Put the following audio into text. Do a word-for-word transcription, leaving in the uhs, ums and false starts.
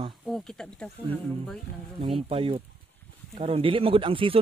Oh, kita bitaw ko nang lumbay nang lumbay. Nangumpayot. Karon dili magud ang season.